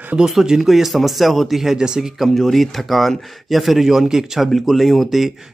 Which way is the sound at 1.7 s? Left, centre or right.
Centre.